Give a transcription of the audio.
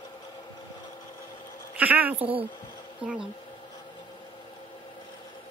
Haha, CD. Here again.